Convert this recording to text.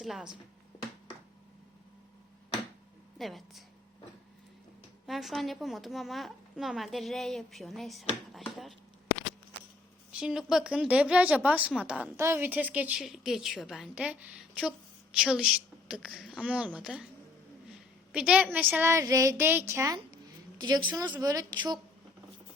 Lazım. Evet. Ben şu an yapamadım ama normalde R yapıyor. Neyse arkadaşlar. Şimdi bakın, debriyaja basmadan da vites geçiyor bende. Çok çalıştık ama olmadı. Bir de mesela R'deyken direksiyonunuz böyle çok.